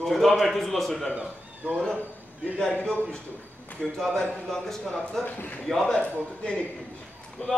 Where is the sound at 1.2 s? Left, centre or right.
Right.